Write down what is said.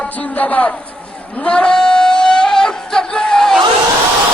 জিন্দাবাদ। নারায়ণ তাকবীর।